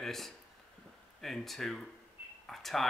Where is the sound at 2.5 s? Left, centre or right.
Centre.